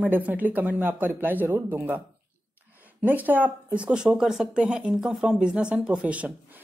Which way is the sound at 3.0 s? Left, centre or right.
Right.